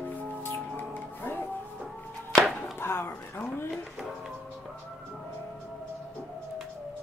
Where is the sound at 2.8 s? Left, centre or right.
Left.